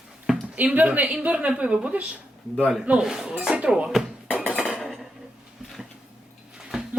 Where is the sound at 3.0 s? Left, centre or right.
Centre.